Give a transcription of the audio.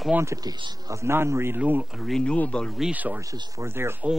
Quantities of non-renewable resources for their own.